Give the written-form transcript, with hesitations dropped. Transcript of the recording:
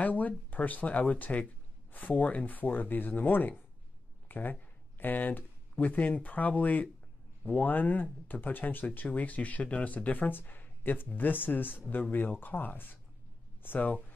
I would take 4 and 4 of these in the morning, okay? And within probably 1 to potentially 2 weeks, you should notice a difference if this is the real cause. So